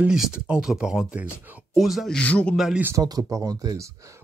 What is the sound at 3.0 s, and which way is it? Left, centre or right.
Speech, right.